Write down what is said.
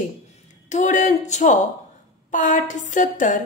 ધોરણ 6, પાઠ 17.